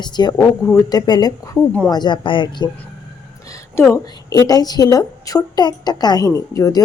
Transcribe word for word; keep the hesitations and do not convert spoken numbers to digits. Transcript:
আসছে, ও ঘুরতে পেলে খুব মজা পায় আর কি। তো এটাই ছিল ছোট্ট একটা কাহিনী, যদিও।